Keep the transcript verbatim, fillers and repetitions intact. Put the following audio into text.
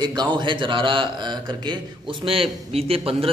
एक गांव है जरारा करके, उसमें बीते पंद्रह।